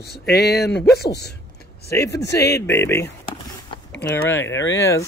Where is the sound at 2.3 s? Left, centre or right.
Centre.